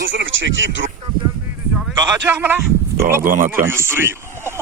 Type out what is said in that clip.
Bir çekeyim dur. Kalkacak mı lan? Daha donat Bir ısırayım.